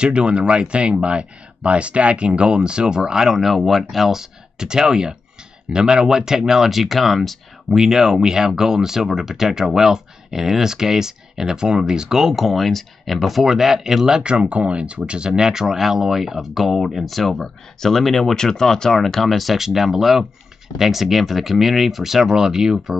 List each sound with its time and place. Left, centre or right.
0.0 s speech: right
3.3 s speech: centre
4.6 s speech: right
6.8 s speech: centre
7.7 s speech: centre
12.4 s speech: centre
13.5 s speech: centre
14.2 s speech: right
15.7 s speech: centre
18.3 s speech: centre
19.5 s speech: centre